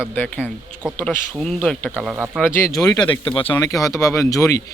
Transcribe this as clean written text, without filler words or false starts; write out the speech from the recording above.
দেখেন কতটা সুন্দর একটা কালার। আপনারা যে জরিটা দেখতে পাচ্ছেন, অনেকে হয়তো ভাবেন জরি।